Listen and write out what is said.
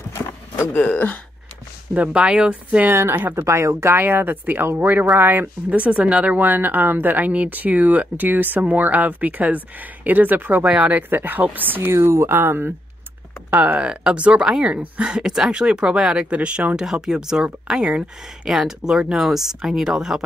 The Biothin, I have the BioGaia, that's the L. reuteri. This is another one that I need to do some more of because it is a probiotic that helps you absorb iron. It's actually a probiotic that is shown to help you absorb iron, and Lord knows I need all the help.